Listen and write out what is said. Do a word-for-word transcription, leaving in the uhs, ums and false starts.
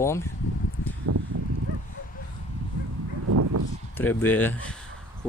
Pomi. Trebuie.